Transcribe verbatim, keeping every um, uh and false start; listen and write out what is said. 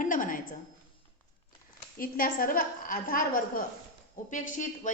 म्हणायचं. इथल्या सर्व आधारवर्ग, उपेक्षित.